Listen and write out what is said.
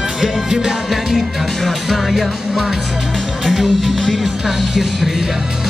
Ведь земля для них как родная мать. Люди, перестаньте стрелять.